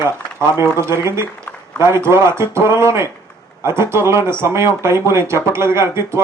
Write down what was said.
హామీ ఇవ్వడం జరిగింది. దాని ద్వారా అతి త్వరలోనే సమయం టైము నేను చెప్పట్లేదు కానీ అతి